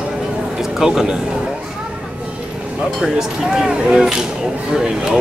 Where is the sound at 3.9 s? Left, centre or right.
Centre.